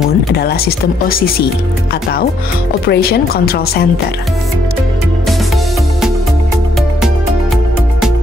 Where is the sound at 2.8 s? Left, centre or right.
Left.